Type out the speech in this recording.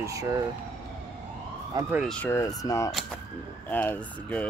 I'm pretty sure it's not as good.